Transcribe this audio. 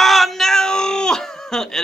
Oh no! It